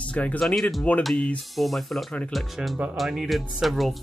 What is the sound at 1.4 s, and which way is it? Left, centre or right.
Speech, centre.